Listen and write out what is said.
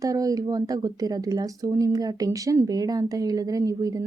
ಇಲ್ವೋ ಅಂತ ಗೊತ್ತಿರೋದಿಲ್ಲ. ಸೊ ನಿಮಗೆ ಆ ಟೆನ್ಷನ್ ಬೇಡ ಅಂತ ಹೇಳಿದ್ರೆ ನೀವು ಇದನ್ನು.